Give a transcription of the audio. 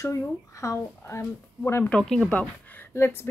Show you how what I'm talking about. Let's